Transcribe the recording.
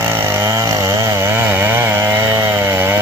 (no speech)